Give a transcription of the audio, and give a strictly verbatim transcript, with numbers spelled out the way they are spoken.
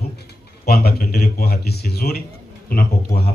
Kwamba tuendelee kuwa hadithi nzuri tunapokuwa hapa.